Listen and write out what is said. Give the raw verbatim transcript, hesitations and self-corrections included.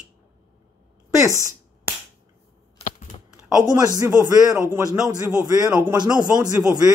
Pense. Algumas desenvolveram, algumas não desenvolveram, algumas não vão desenvolver.